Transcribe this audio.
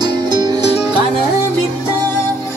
Qani bitta.